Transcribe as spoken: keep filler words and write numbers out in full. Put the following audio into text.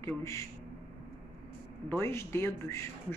Que uns dois dedos, uns